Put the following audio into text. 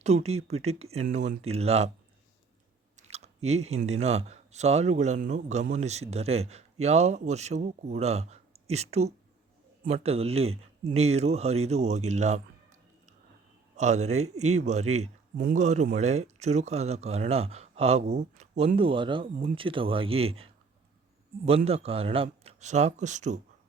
ತುಟಿ ಪಿಟಿಕ್ ಎನ್ನುವಂತಿಲ್ಲ. ಈ ಹಿಂದಿನ ಸಾಲುಗಳನ್ನು ಗಮನಿಸಿದರೆ ಯಾವ ವರ್ಷವೂ ಕೂಡ ಇಷ್ಟು ಮಟ್ಟದಲ್ಲಿ ನೀರು ಹರಿದು ಹೋಗಿಲ್ಲ. ಆದರೆ ಈ ಬಾರಿ ಮುಂಗಾರು ಮಳೆ ಚುರುಕಾದ ಕಾರಣ ಹಾಗೂ ಒಂದು ವಾರ ಮುಂಚಿತವಾಗಿ ಬಂದ ಕಾರಣ ಸಾಕಷ್ಟು.